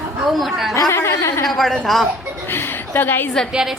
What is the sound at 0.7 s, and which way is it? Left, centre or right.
Speech, left.